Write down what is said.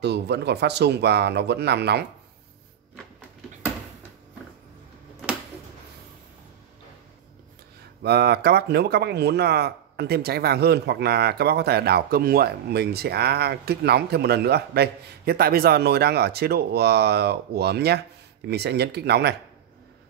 Từ vẫn còn phát xung và nó vẫn làm nóng. Và các bác nếu mà các bác muốn ăn thêm cháy vàng hơn hoặc là các bác có thể đảo cơm nguội, mình sẽ kích nóng thêm một lần nữa. Đây, hiện tại bây giờ nồi đang ở chế độ ủ ấm nhé. Thì mình sẽ nhấn kích nóng này.